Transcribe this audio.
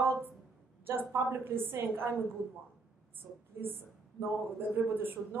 Just publicly saying I'm a good one. So please know, everybody should know.